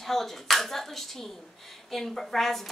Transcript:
Intelligence of Zettler's team in.